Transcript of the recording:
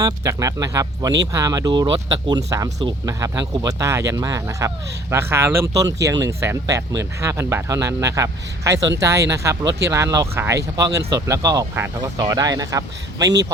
บจากนัดนะครับ วันนี้พามาดูรถตระกูล 3 สูบนะครับ ทั้งคูโบต้ายันมานะครับ ราคาเริ่มต้นเพียง 185,000 บาทเท่านั้นนะครับ ใครสนใจนะครับ รถที่ร้านเราขายเฉพาะเงินสดแล้วก็ออกผ่านธกสได้นะครับ ไม่มี